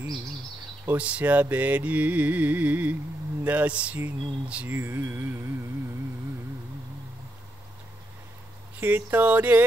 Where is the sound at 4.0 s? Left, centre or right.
Centre.